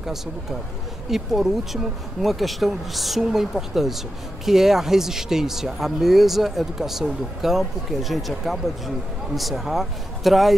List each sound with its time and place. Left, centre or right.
0.0 s speech: centre